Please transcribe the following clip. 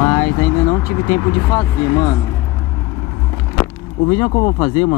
Mas ainda não tive tempo de fazer, mano. O vídeo que eu vou fazer, mano,